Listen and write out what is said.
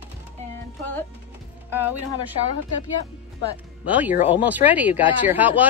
And toilet. We don't have our shower hooked up yet, but... Well, you're almost ready. You got your hot water.